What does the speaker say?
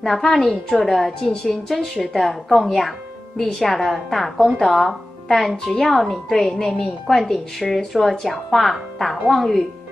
哪怕你做了尽心真实的供养，立下了大功德，但只要你对内密灌顶师说假话、打妄语，